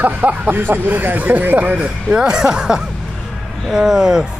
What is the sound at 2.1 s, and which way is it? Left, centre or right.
Speech, centre.